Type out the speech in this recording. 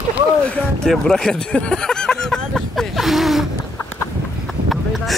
Quebrou a cadeira. Não veio nada de peixe. Não veio nada.